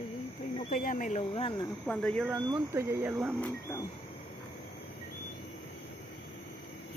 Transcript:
Y no que ella me lo gana. Cuando yo lo monto, ella ya lo ha montado.